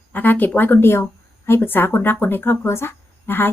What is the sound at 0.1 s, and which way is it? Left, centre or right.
A woman's voice, left.